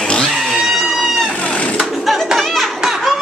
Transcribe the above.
Look at that!